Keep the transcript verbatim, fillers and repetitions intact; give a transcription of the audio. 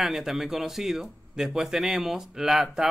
También conocido. Después tenemos la tabla.